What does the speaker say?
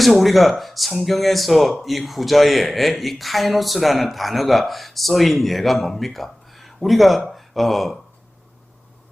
그래서 우리가 성경에서 이 후자에 이 카이노스라는 단어가 써인 예가 뭡니까? 우리가